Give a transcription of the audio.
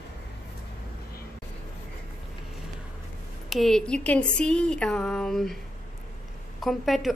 Okay, you can see compared to